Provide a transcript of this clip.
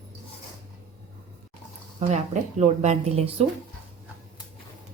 હવે આપણે લોટ બાંધી લેશું.